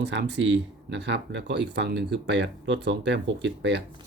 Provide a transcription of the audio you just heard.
3 4 นะครับ แล้วก็อีกฝั่งหนึ่งคือ 8 ลด 2 แต้ม 6 7 8